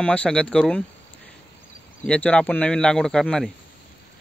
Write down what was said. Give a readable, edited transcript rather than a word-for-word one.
मशागत करून याच्यावर आपण नवीन लागवड करणार आहे.